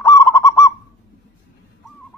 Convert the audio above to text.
(no speech)